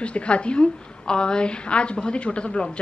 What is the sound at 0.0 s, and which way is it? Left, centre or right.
A woman's voice, left.